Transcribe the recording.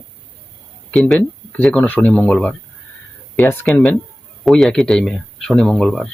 কিনবেন যে কোনো শনি মঙ্গলবার, পেঁয়াজ কিনবেন ওই একই টাইমে শনি মঙ্গলবার।